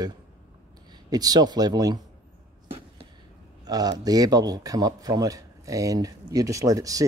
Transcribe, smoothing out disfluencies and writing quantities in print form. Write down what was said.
It's self-leveling. The air bubbles will come up from it, and you just let it sit.